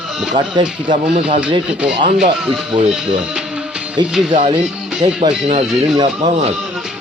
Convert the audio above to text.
Mukaddes kitabımız Hazreti Kur'an da üç boyutlu. Hiçbir zalim tek başına zulüm yapamaz.